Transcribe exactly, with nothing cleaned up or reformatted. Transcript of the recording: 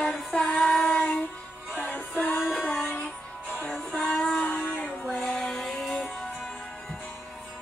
Butterfly, butterfly, fly, butterfly away.